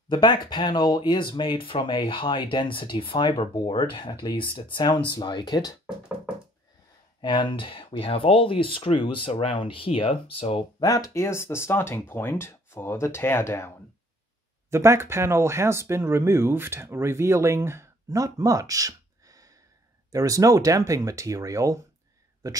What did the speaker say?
The back panel is made from a high-density fiberboard, at least it sounds like it. And we have all these screws around here, so that is the starting point for the teardown. The back panel has been removed, revealing not much. There is no damping material. The